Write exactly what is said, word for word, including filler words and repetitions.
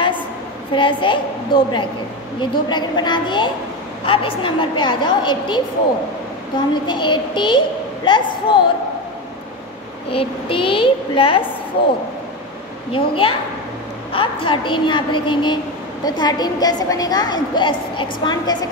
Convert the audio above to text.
फिर ऐसे दो ब्रैकेट, ये दो ब्रैकेट बना दिए। अब इस नंबर पे आ जाओ एट्टी फोर, तो हम लिखते हैं eighty plus four, eighty plus four, ये हो गया। अब थर्टीन यहाँ पे लिखेंगे, तो थर्टीन कैसे बनेगा, इसको एक्सपांड कैसे।